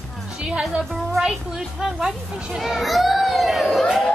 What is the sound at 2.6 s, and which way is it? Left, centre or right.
A child's voice, centre.